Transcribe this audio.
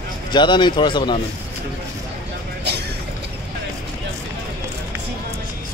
ज़्यादा नहीं, थोड़ा सा बनाना।